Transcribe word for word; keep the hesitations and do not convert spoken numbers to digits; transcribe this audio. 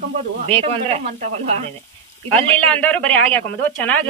ಬೇಕು ಅಂದ್ರೆ ಅಲ್ಲಿಲ್ಲ ಅಂದವರು ಬರೀ ಹಾಗೆ ಹಾಕೊಂಬೋದು ಚೆನ್ನಾಗಿ.